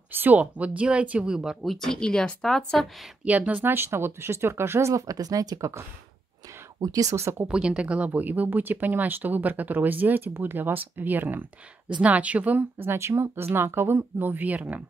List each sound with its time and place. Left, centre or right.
0.1 s speech: right
0.4 s speech: right
1.3 s speech: centre
1.6 s speech: centre
3.3 s speech: right
3.6 s speech: right
6.8 s speech: right
7.2 s speech: right
7.4 s speech: centre; by 11.4 s right
12.0 s speech: right
12.7 s speech: right